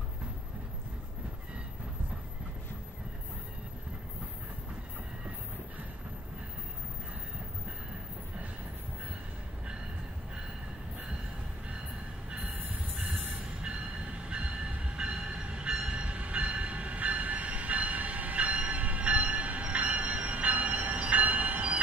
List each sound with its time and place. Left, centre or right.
13.1 s train: right